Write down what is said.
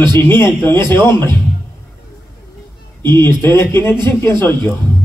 Conocimiento en ese hombre. ¿Y ustedes quiénes dicen quién soy yo?